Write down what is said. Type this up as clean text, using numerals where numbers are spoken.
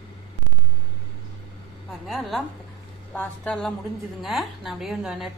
பாருங்க, எல்லாம் லாஸ்ட்டாக எல்லாம் முடிஞ்சுதுங்க. நான் அப்படியே இந்த நெட்.